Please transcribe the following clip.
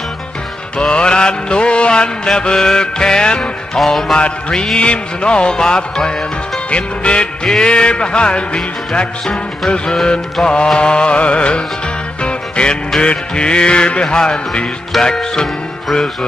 But I know I never can. All my dreams and all my plans ended here behind these Jackson prison bars. Ended here behind these Jackson prison.